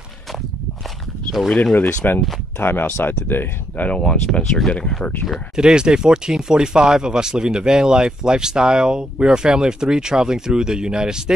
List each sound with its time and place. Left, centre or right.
1.5 s speech: left
2.0 s speech: left
2.6 s speech: left
3.9 s speech: left
5.6 s speech: centre